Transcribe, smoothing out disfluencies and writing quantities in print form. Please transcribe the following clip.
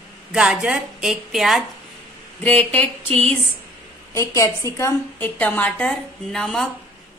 गाजर, एक प्याज, ग्रेटेड चीज़, एक कैप्सिकम, एक टमाटर, नमक।